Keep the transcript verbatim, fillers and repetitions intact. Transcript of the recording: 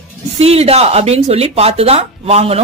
சீல்டா அப்படின்னு சொல்லி பார்த்து தான் வாங்கணும்.